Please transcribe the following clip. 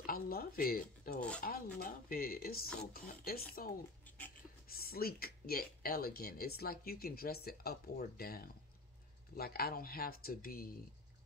I love it though. I love it. It's so sleek yet elegant. It's like you can dress it up or down. Like I don't have to be.